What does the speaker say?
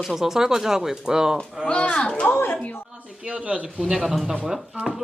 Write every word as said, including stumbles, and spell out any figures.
져서 설거지 하고 있고요. 하나씩 끼워줘야지 분해가 난다고요?